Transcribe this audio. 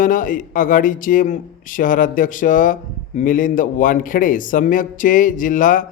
आघाडीचे शहराध्यक्ष मिलिंद वानखेडे, सम्यकचे जिल्हा.